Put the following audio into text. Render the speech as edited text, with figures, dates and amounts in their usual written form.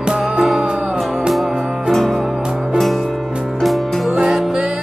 Let me.